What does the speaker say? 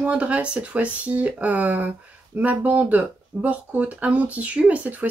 Joindrai cette fois-ci ma bande bord-côte à mon tissu, mais cette fois-ci